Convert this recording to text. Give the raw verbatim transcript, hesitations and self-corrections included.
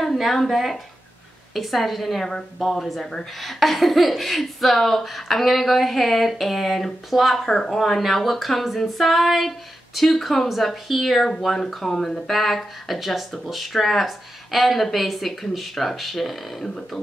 Now I'm back, excited than ever, bald as ever. So I'm gonna go ahead and plop her on. Now what comes inside? Two combs up here, one comb in the back, adjustable straps, and the basic construction with the